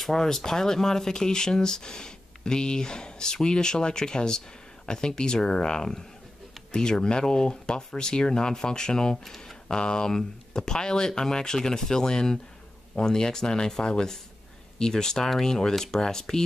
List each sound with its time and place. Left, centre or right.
0.0 s speech: centre